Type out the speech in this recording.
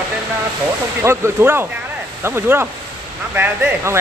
Trên sổ thông tin. Ôi, chú đâu? Tấm của chú đâu? Mang về đi. Mang về.